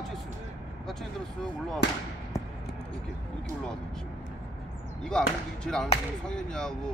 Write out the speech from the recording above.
까치 들었어. 올라와서 이렇게 올라와서 지금 이거 안 움직이, 제일 안 움직이는 성현이하고.